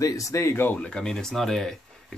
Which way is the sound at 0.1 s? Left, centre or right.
Left.